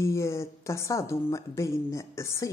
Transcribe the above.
تصادم بين.